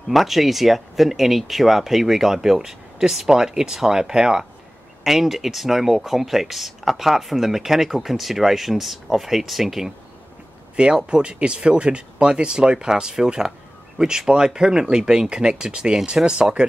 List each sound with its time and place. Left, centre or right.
0.1 s speech: centre
10.8 s speech: centre